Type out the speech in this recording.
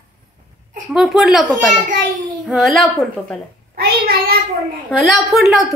मग phone लाव पप्पाला. हा, लाव फोन पप्पाला. हा, लाव फोन, लाव.